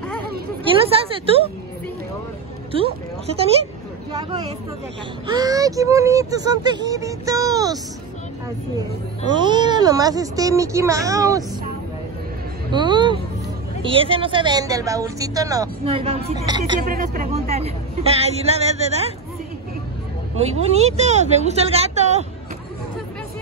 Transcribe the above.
¿Quién los hace? ¿Tú? Sí. ¿Tú? ¿Usted también? Yo hago estos de acá. ¡Ay, qué bonitos! Son tejiditos. Así es. Mira nomás este Mickey Mouse. Y ese no se vende, el baúlcito no. No, el baúlcito es que siempre nos preguntan. Ay, de una vez, ¿verdad? Sí. Muy bonitos. Me gusta el gato. Muchas gracias.